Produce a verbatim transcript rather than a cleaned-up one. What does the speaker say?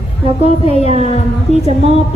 แล้วก็พยายามที่จะมอบ